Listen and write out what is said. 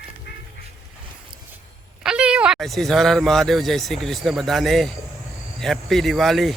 Har Har Mahadev, જય શ્રી કૃષ્ણ બધાને, happy Diwali.